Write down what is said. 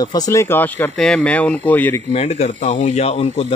फसलें काश्त करते हैं, मैं उनको ये रिकमेंड करता हूँ या उनको।